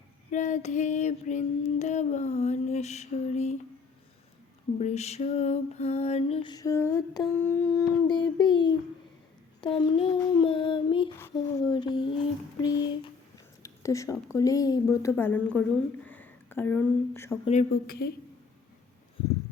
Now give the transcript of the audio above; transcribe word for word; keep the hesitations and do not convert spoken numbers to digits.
রাধে বৃন্দাবনেশ্বরী বৃষভানুসুतं দেবী তম নমামি হরিপ্রিয়ে। তো সকলেই এই ব্রত পালন করুন, কারণ সকলের পক্ষে।